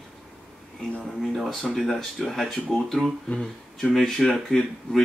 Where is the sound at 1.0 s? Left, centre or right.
Centre.